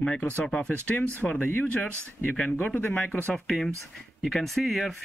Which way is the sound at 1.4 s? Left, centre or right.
Left.